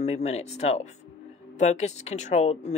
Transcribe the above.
Movement itself. Focused, controlled